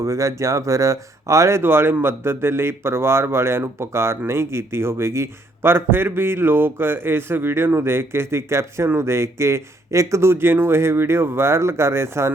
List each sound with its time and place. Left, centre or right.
0.0 s a man's voice: right